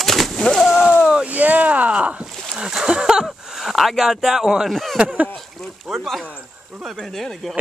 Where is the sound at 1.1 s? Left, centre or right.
Right.